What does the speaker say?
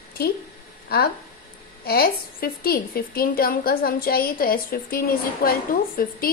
ठीक, अब S15, 15 term का सम चाहिए तो S15 is equal to 15।